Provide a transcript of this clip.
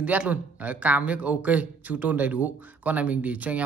Đét luôn. Đấy, cam mic ok, chu tôn đầy đủ. Con này mình để cho anh em.